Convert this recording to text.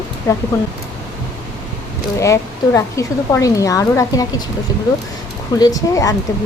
রাখি পূর্ণিমা। তো এক তো রাখি শুধু পড়েনি, আরও রাখি নাকি ছিল, সেগুলো খুলেছে, আনতে।